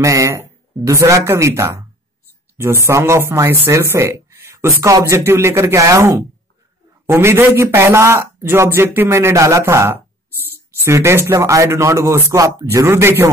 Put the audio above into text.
मैं दूसरा कविता जो song of my self है उसका ऑब्जेक्टिव लेकर के आया हूं। उम्मीद है कि पहला जो ऑब्जेक्टिव मैंने डाला था sweetest love I do not go, उसको आप जरूर देखे।